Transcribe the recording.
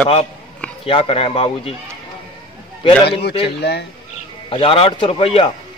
आप क्या करें बाबूजी, पहले मिलते 1800 रुपया।